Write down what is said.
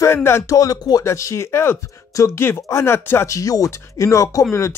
Defendant told the court that she helped to give unattached youth in her community.